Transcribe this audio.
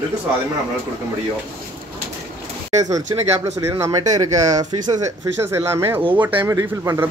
இருக்குது. ஸோ அதேமாதிரி நம்மளால் கொடுக்க முடியும். ஸோ ஒரு சின்ன கேப்பில் சொல்லிடுறேன், நம்மகிட்ட இருக்க ஃபிஷஸ் எல்லாமே ஒவ்வொரு டைமும் ரீஃபில் பண்ணுறப்ப.